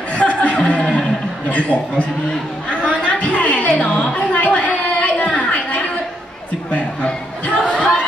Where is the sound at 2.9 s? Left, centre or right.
Left.